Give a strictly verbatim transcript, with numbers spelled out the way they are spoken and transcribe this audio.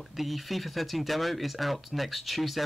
The FIFA thirteen demo is out next Tuesday, I